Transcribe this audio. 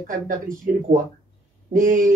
Yakavi vinaka ni siga nikua. Ni